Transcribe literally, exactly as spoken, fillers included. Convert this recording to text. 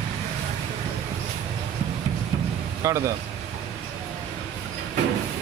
काढ.